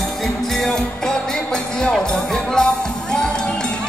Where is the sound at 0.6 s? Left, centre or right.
Centre.